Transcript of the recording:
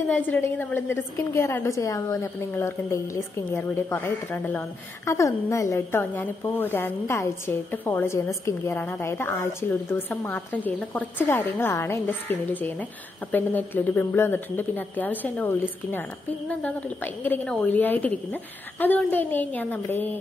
എന്ന് വെച്ചിട്ടുണ്ടെങ്കിൽ നമ്മൾ ഇന്നൊരു സ്കിൻ കെയർ ആയിട്ട് ചെയ്യാൻ പോകുന്നത്. അപ്പോൾ നിങ്ങളവർക്കും daily skin care video കുറേ ഇട്ടിട്ടുണ്ടല്ലോ എന്ന്. അതൊന്നുമല്ല കേട്ടോ, ഞാനിപ്പോൾ രണ്ടാഴ്ചയായിട്ട് ഫോളോ ചെയ്യുന്ന സ്കിൻ കെയർ ആണ്. അതായത് ആഴ്ചയിൽ ഒരു ദിവസം മാത്രം ചെയ്യുന്ന കുറച്ച് കാര്യങ്ങളാണ് എന്റെ സ്കിന്നിൽ ചെയ്യുന്നത്. അപ്പോൾ എന്റെ നെറ്റിലൊരു പിമ്പിൾ വന്നിട്ടുണ്ട്, പിന്നെ അത്യാവശ്യം എന്റെ ഓയിലി സ്കിന്നാണ്. പിന്നെ എന്താണെന്ന് അറിയില്ല, ഭയങ്കര ഇങ്ങനെ ഓയിലി ആയിട്ടിരിക്കുന്നത്. അതുകൊണ്ട് തന്നെ ഞാൻ നമ്മുടെ